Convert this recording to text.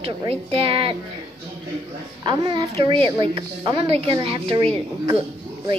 To read that. I'm gonna have to read it like, I'm gonna have to read it good, like.